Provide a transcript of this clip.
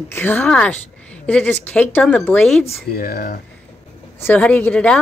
Gosh, is it just caked on the blades? Yeah. So how do you get it out?